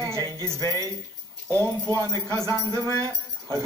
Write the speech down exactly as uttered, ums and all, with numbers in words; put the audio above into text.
Cengiz Bey on puanı kazandı mı?